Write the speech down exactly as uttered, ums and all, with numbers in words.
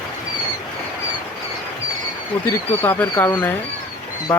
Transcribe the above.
অতিরিক্ত তাপের কারণে বা।